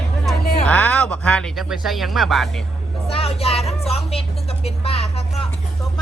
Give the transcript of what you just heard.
อ้าวบักฮานี่จะไปใส่หยังมาบาทนี่ เศร้ายาทั้ง2 เม็ดนึงก็เป็นบ้าค่ะเนาะตก